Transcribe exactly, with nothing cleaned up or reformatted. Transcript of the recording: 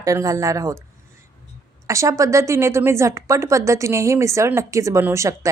घालणार आहोत. अशा पद्धतीने तुम्ही झटपट पद्धतीने ही मिसळ नक्कीच बनवू शकता.